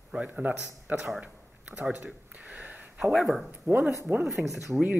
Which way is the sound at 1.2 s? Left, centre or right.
Right.